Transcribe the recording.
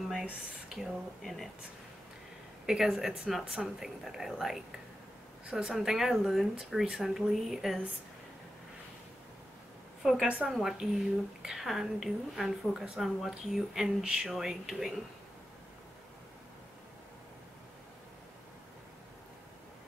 My skill in it, because it's not something that I like. So something I learned recently is focus on what you can do and focus on what you enjoy doing.